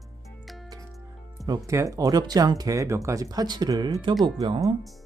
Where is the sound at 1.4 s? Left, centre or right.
Right.